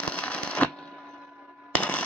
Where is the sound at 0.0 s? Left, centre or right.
Centre.